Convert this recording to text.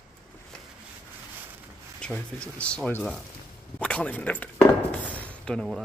Trophies, look at the size of that. I can't even lift it. Don't know what that.